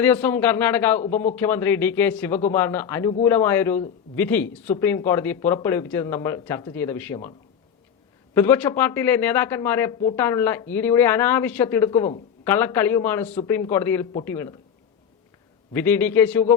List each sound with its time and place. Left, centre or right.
0.0 s speech: centre
3.1 s speech: centre
3.3 s speech: centre
15.7 s speech: centre